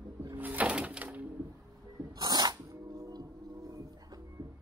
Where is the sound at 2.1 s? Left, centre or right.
Right.